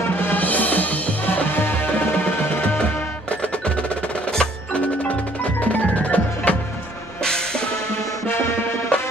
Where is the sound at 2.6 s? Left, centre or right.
Left.